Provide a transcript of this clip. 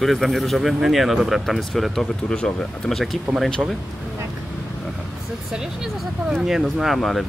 Który jest dla mnie różowy? No nie, no dobra, tam jest fioletowy, tu różowy. A ty masz jaki? Pomarańczowy? Tak. Aha. Serio się nie znasz na kolorach? Nie, no znam, ale